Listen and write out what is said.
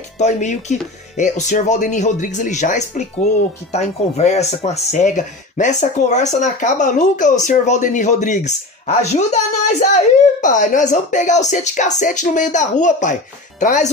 Tectoy meio que o senhor Valdeni Rodrigues, ele já explicou que tá em conversa com a SEGA, mas essa conversa não acaba nunca, o senhor Valdeni Rodrigues. Ajuda nós aí, pai. Nós vamos pegar o cete cacete no meio da rua, pai. Traz